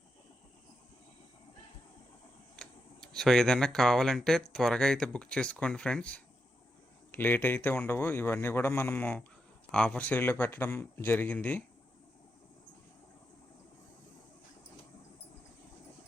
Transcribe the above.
So ఏదైనా కావాలంటే త్వరగా అయితే బుక్ చేసుకోండి ఫ్రెండ్స్, లేట్ అయితే ఉండవు. ఇవన్నీ కూడా మనము ఆఫర్ సేల్లో పెట్టడం జరిగింది.